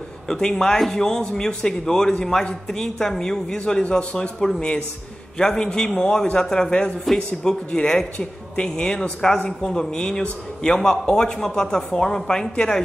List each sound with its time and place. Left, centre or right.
0.3 s a man's voice: centre